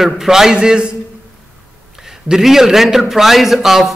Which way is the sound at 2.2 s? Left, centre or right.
Centre.